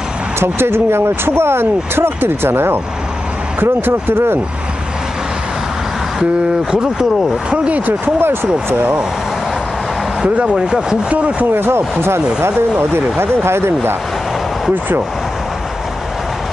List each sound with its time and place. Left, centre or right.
0.4 s speech: right
6.7 s speech: centre
7.5 s speech: right
7.8 s speech: right
10.2 s speech: right
11.5 s speech: right
13.2 s speech: right